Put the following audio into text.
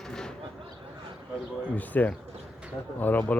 İşte arabalar.